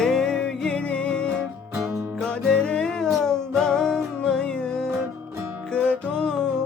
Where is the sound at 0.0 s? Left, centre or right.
Centre.